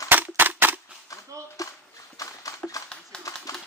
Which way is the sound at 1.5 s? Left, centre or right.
Left.